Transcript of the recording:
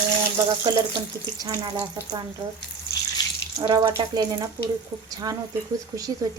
बघा, कलर पण किती छान आला असा पांढरा. रवा टाकल्याने ना पुरी खूप छान होते, खुसखुशीत होते.